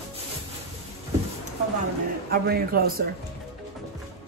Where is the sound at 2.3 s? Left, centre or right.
Right.